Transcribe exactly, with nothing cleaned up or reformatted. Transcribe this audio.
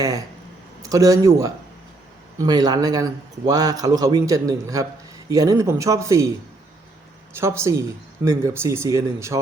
เขาเดินอยู่อ่ะ ไม่ run แล้วกันผมว่าขาลูกเขาวิ่งเจ็ดหนึ่งนะครับ อีกอันนึงผมชอบ สี่ ชอบ สี่ หนึ่ง กับ สี่ สี่ กับ หนึ่ง ชอบ